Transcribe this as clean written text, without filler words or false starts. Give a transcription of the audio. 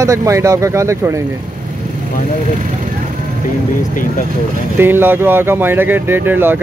कहाँ तक माइंड आपका, कहाँ तक छोड़ेंगे? फाइनल को 3.20, 3 तक छोड़ देंगे। 3 लाख रुपये आपका माइंड है कि 1.5-1.5 लाख।